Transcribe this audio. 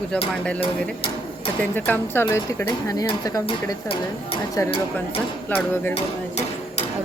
पूजा मांडायला वगैरे. तर त्यांचं काम चालू आहे तिकडे आणि ह्यांचं काम इकडे चालू आहे, आचार्य लोकांचं लाडू वगैरे बनवायचे.